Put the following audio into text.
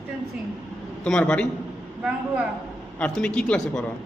সিং। তোমার বাড়ি? বাংরুয়া। আর তুমি কি ক্লাসে পড়ো?